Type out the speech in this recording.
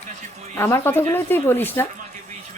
আমার কথাগুলোই তুই বলিস না।